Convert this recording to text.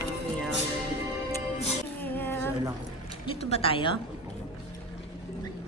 Dito ba tayo?